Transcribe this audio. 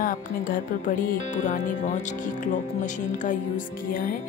अपने घर पर पड़ी एक पुरानी वॉच की क्लॉक मशीन का यूज़ किया है।